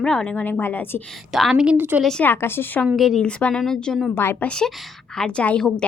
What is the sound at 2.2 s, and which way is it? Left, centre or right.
Speech, left.